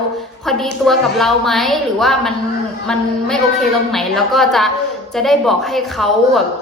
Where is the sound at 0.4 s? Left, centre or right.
Centre.